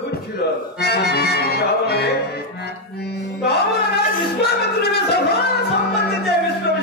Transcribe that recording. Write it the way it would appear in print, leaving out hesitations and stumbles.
కావుననే విశ్వామిత్రుని సహాయ సంబంధించే విశ్వ.